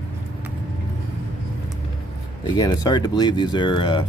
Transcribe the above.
Again, it's hard to believe these are